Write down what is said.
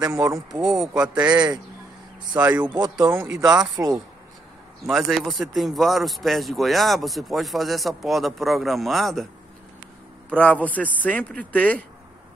Demora um pouco até sair o botão e dar a flor. Mas aí você tem vários pés de goiaba, você pode fazer essa poda programada para você sempre ter.